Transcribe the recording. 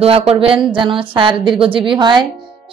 দোয়া করবেন যেন স্যার দীর্ঘজীবী হয়।